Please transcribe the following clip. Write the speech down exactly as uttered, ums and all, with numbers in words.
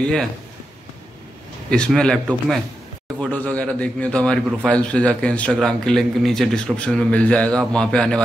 है इसमें लैपटॉप में। फ़ोटोज़ वगैरह देखनी हो तो हमारी प्रोफाइल पे जाके इंस्टाग्राम की लिंक नीचे डिस्क्रिप्शन में मिल जाएगा, आप वहाँ पे आने वाले।